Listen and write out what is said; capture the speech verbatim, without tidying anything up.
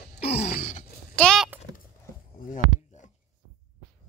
What are you gonna do today?